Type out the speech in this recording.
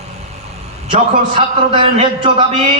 যখন ছাত্রদের ন্যায্য দাবি।